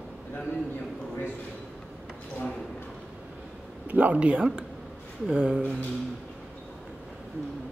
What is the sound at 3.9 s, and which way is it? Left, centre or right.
Speech, right.